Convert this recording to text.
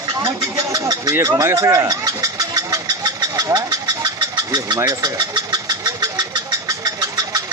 ইয়ে ঘুমা গেছে গা, হ্যাঁ, ইয়ে ঘুমা গেছে গা।